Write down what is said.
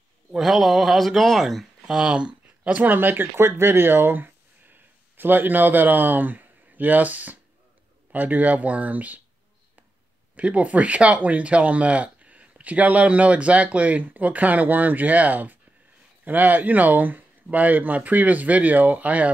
Well, hello, how's it going? I just want to make a quick video to let you know that, yes, I do have worms. People freak out when you tell them that, but you got to let them know exactly what kind of worms you have. And I, you know, by my previous video, I have